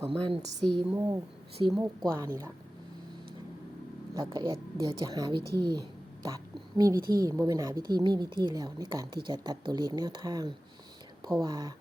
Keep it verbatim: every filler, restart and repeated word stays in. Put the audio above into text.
ประมาณสี่โมงสี่โมงกว่านี่ล่ะ แล้วก็แอดเดี๋ยวจะหาวิธีตัด มีวิธีบ่แม่นหาวิธีมีวิธีแล้วในการที่จะตัดตัวเลขแนวทาง เพราะว่า